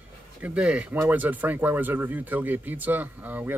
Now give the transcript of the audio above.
Good day, YYZ Frank, YYZ Review, Tailgate Pizza. We had